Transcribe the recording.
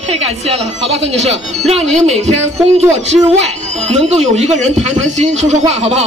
太感谢了。好吧，孙女士，让您每天工作之外能够有一个人谈谈心、说说话，好不好？